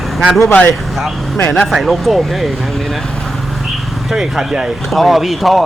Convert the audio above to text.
งานทั่วไป ครับ แหมน่าใส่โลโก้ช่างเอกนะตรงนี้นะช่างเอกขาดใหญ่ ท่อพี่ท่อ